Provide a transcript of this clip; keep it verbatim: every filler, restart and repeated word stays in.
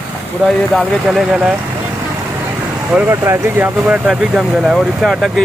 पूरा ये डाल के चले गया है। और ट्रैफिक यहाँ पे पूरा ट्रैफिक जम गया है और रिक्शा अटक गई।